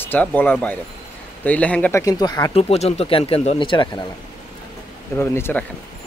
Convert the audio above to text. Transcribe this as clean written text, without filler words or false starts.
বলার বাইরে। তো এই লেহেঙ্গাটা কিন্তু হাঁটু পর্যন্ত can can নিচে রাখেন, আলা এভাবে নিচে রাখেন।